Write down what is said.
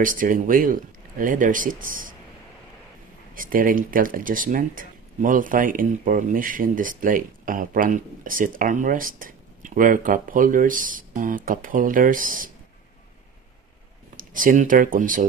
Steering wheel, leather seats, steering tilt adjustment, multi-information display, front seat armrest, rear cup holders, center console.